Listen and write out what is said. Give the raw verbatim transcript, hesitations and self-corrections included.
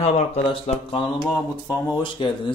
Merhaba arkadaşlar, kanalıma ve mutfağıma hoş geldiniz.